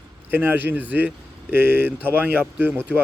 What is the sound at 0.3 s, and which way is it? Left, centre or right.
Speech, right.